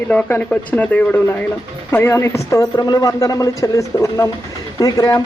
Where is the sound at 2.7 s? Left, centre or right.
Left.